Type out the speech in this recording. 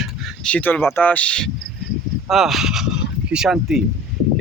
শীতল বাতাস, আহ কি শান্তি।